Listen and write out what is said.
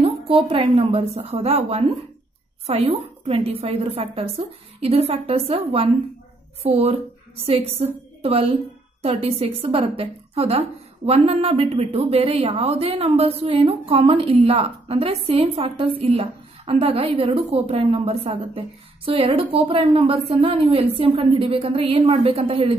ಕೋ prime numbers, ಹೌದಾ? 1, 5, 25 ಇದ್ರ factors. ಇದ್ರ ಫ್ಯಾಕ್ಟರ್ಸ್ 1, 4, 6, 12, 36 ಬರುತ್ತೆ, ಹೌದಾ? 1 ಅನ್ನ ಬಿಟ್ಬಿಟ್ಟು ಬೇರೆ ಯಾವುದೇ ನಂಬರ್ಸು ಏನು ಕಾಮನ್ ಇಲ್ಲ, ಅಂದ್ರೆ ಸೇಮ್ ಫ್ಯಾಕ್ಟರ್ಸ್ ಇಲ್ಲ ಅಂದಾಗ ಇವೆರಡು ಕೋ ಪ್ರೈಮ್ ನಂಬರ್ಸ್ ಆಗುತ್ತೆ. ಸೊ ಎರಡು ಕೋ ಪ್ರೈಮ್ ನಂಬರ್ಸ್ ಅನ್ನ ನೀವು LCM ಕಂಡು ಹಿಡಿಬೇಕಂದ್ರೆ ಏನ್ ಮಾಡ್ಬೇಕಂತ ಹೇಳಿ.